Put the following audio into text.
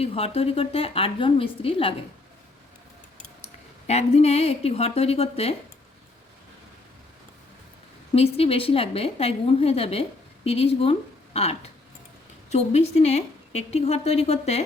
ঘর তৈরি করতে 8 জন মিস্ত্রি লাগে। একদিনে একটি ঘর তৈরি করতে মিস্ত্রি বেশি লাগবে, তাই গুণ হয়ে যাবে 30 গুণ 8। 24 দিনে একটি ঘর তৈরি করতে।